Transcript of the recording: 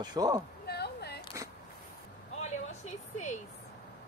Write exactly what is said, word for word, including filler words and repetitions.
Achou? Não, né? Olha, eu achei seis.